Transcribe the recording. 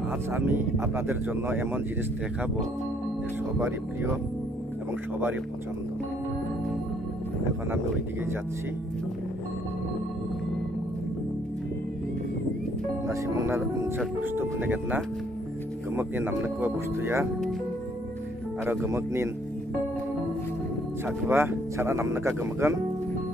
আজ আমি আপনাদের জন্য এমন জিনিস দেখাবো যে সবারই প্রিয় এবং সবারই পছন্দ। এখন আমি ওইদিকে যাচ্ছি। Na·simangna mingsa bostu nikatna, gimikni namnikgipa bostu ia, aro gimikni cha·gipa, cha·na namnika gimikan.